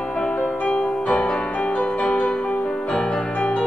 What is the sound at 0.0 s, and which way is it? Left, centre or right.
Music, centre.